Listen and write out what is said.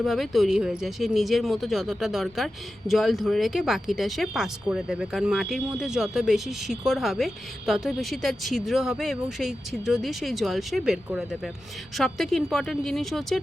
ভাবে তৈরি হয়ে যায়। সে নিজের মতো যতটা দরকার জল ধরে রেখে বাকিটা সে পাস করে দেবে। কারণ মাটির মধ্যে যত বেশি শিকড় হবে তত বেশি তার ছিদ্র হবে এবং সেই ছিদ্র দিয়ে সেই জল সে বের করে দেবে। সবথেকে ইম্পর্ট্যান্ট জিনিস হচ্ছে।